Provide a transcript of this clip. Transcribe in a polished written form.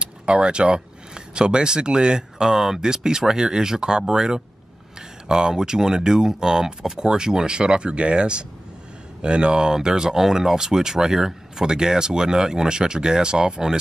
All right, you all. So basically, this piece right here is your carburetor. What you want to do, of course, you want to shut off your gas. And there's an on and off switch right here for the gas or whatnot. You want to shut your gas off on this.